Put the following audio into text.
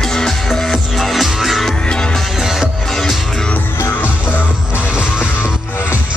(no speech)